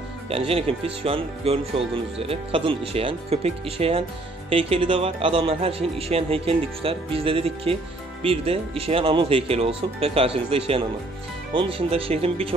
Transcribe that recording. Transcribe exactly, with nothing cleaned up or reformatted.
Yani Jeanneken Pis şu an görmüş olduğunuz üzere kadın işeyen, köpek işeyen heykeli de var. Adamlar her şeyin işeyen heykelini dikmişler. Biz de dedik ki bir de işeyen Anıl heykeli olsun ve karşınızda işeyen Anıl. Onun dışında şehrin birçok